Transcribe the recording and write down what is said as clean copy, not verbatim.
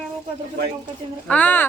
ಹಾ.